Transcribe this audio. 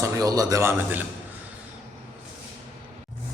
Sonra yolla devam edelim.